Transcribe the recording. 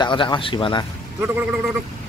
Cak Mas gimana?